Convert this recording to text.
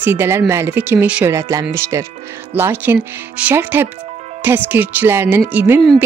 Qəsidələr müəllifi kimi şöhrətlənmişdir. Lakin Şərq təzkirçilərinin 20.000.